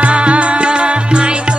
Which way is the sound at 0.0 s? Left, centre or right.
Right.